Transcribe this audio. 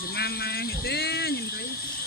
Mama hete nyim.